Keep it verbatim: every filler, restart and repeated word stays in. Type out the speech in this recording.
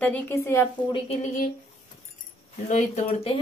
तरीके से आप पूड़ी के लिए लोई तोड़ते हैं।